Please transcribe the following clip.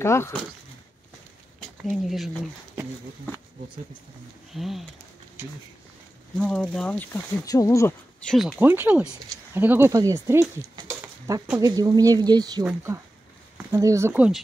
Я не вижу дом. Ну, вот он, вот с этой стороны. Видишь? Ну да, в очках. Что, лужа? Что, закончилась? А это какой подъезд? Третий? Так, погоди, у меня видеосъемка. Надо ее закончить.